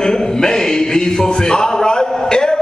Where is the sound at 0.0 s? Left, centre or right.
Left.